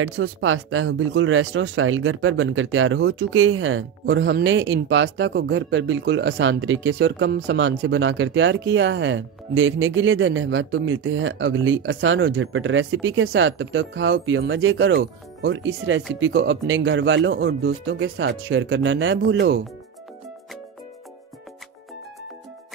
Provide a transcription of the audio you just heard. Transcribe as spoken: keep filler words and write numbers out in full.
Red sauce pasta है बिल्कुल restaurant style घर पर बनकर तैयार हो चुके हैं और हमने इन पास्ता को घर पर बिल्कुल आसान तरीके से और कम सामान से बनाकर तैयार किया है। देखने के लिए धन्यवाद। तो मिलते हैं अगली आसान और झटपट रेसिपी के साथ। तब तक खाओ पियो मजे करो और इस रेसिपी को अपने घर वालों और दोस्तों के साथ शेयर करना न भूलो।